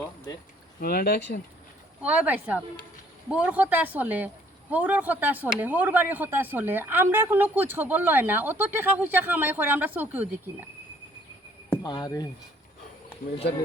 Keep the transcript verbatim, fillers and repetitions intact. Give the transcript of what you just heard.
Roll and action. ওই ভাই সাহেব, বউর কথা চলে, হৌরর কথা চলে, হৌর বাড়ির কথা চলে, আমরা কোনো খোঁজ খবর লয় না। অত টাকা পয়সা কামাই করে আমরা চৌকেও দেখি না। মারে।